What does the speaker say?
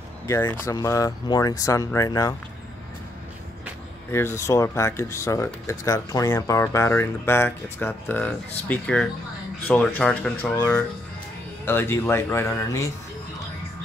Getting some morning sun right now. Here's the solar package. So it's got a 20 amp hour battery in the back. It's got the speaker, solar charge controller, LED light right underneath.